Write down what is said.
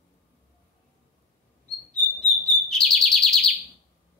(no speech)